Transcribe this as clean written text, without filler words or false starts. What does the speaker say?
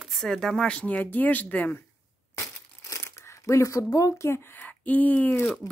Домашней одежды. Были футболки и